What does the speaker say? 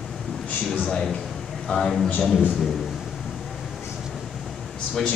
She was like, I'm genderfluid. Switching.